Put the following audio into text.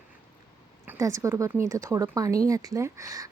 त्याचबरोबर मी इथं थोडं पाणी घातलं आहे.